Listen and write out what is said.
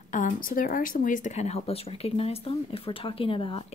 So there are some ways to kind of help us recognize them. If we're talking about